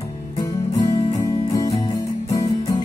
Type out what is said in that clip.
(no speech)